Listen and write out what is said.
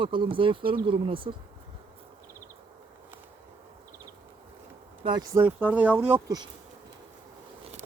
Bakalım zayıfların durumu nasıl? Belki zayıflarda yavru yoktur.